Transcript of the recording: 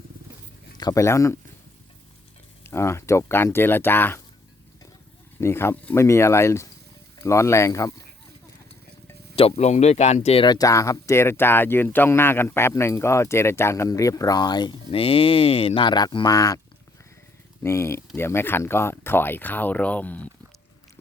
เข้าไปแล้วนั่น จบการเจรจา นี่ครับ ไม่มีอะไร ร้อนแรงครับ จบลงด้วยการเจรจาครับ เจรจายืนจ้องหน้ากันแป๊บหนึ่งก็เจรจากันเรียบร้อย นี่น่ารักมาก นี่ เดี๋ยวแม่ขันก็ถอยเข้าร่ม